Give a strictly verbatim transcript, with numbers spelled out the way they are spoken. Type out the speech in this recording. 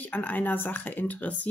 An einer Sache interessiert.